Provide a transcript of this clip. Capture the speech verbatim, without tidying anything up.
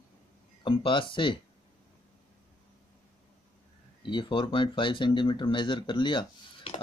Compass से ये चार पॉइंट पाँच सेंटीमीटर मेज़र कर लिया।